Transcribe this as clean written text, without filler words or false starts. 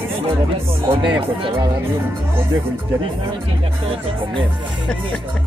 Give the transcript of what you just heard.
Conejo te va a dar un conejo enterito. Comer.